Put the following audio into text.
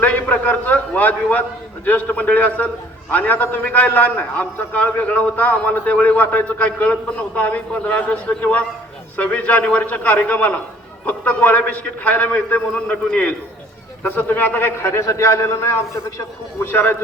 कुठल्याही प्रकारचं वादविवाद ज्येष्ठ मंडळी असेल आणि आता तुम्ही काय लहान नाही, आमचा काळ वेगळा होता. आम्हाला त्यावेळी वाटायचं काय कळत पण नव्हतं. आम्ही 15 ऑगस्ट किंवा 26 जानेवारीच्या कार्यक्रमाला फक्त गोळ्या बिस्किट खायला मिळते म्हणून नटून यायचो. तसं तुम्ही आता काय खाण्यासाठी आलेलं नाही, आमच्यापेक्षा खूप हुशार आहे.